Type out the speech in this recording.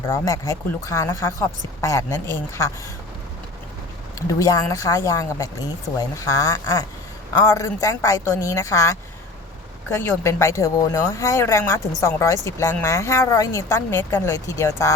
ล้อแม็กให้คุณลูกค้านะคะ ขอบ 18 นั่นเองค่ะ ดูยางนะคะ ยางกับแม็กนี้สวยนะคะอ่ะอ๋อลืมแจ้งไปตัวนี้นะคะ เครื่องยนต์เป็น bi-turbo เนอะให้แรงม้าถึง 210 แรงม้า 500 นิวตันเมตรกันเลยทีเดียวจ้า